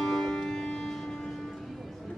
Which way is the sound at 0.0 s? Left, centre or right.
Centre.